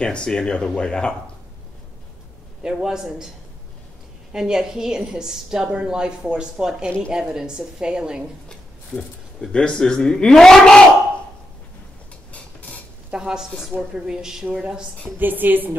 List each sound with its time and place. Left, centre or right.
0.0 s speech: centre
2.6 s a woman's voice: centre
4.3 s a woman's voice: centre
8.5 s speech: centre
13.1 s a woman's voice: centre
15.1 s a woman's voice: right